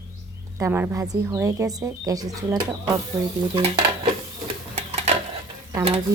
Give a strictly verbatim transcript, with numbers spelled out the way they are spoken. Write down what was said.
তা আমার ভাজি হয়ে গেছে, গ্যাসের চুলাটা অফ করে দিয়ে দেই। আমার।